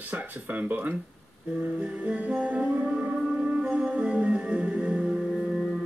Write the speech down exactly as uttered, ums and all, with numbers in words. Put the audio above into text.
Saxophone button.